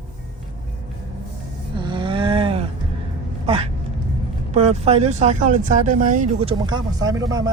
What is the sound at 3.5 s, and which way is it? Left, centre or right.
Speech, centre.